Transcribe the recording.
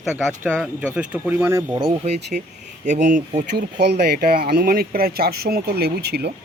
তা গাছটা যথেষ্ট পরিমাণে বড়ও হয়েছে এবং প্রচুর ফল দেয়। এটা আনুমানিক প্রায় 400 মতো লেবু ছিল।